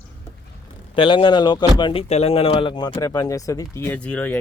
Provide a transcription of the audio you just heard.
Telangana local బండి, తెలంగాణ వాళ్ళకి మాత్రమే పనిచేస్తుంది. TA 08.